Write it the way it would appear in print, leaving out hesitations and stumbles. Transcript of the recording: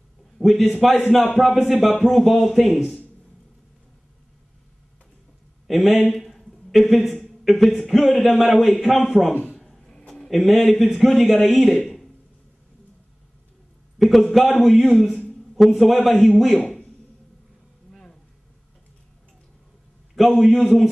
We despise not prophecy, but prove all things. Amen. If it's good, it doesn't matter where it come from. Amen. If it's good, you got to eat it. Because God will use whomsoever he will. God will use whomsoever.